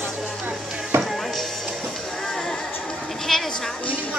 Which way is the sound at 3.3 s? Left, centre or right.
Centre.